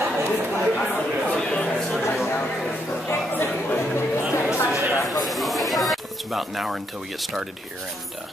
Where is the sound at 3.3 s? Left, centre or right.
Left.